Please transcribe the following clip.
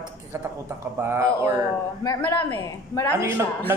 Katakutan ka ba? Oo. Or Marami. Marami ano yung siya.